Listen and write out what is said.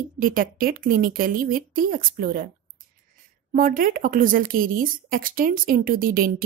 detected clinically with the Aixplorer. Moderate occlusal caries extends into the dentine.